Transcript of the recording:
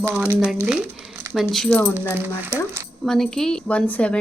బాగుందండి, మంచిగా ఉందన్నమాట. మనకి 170.